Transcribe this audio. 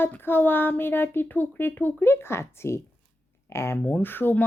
খাওয়া আমের আটি ঠুকরে ঠুকরে খাচ্ছে। এমন সময়।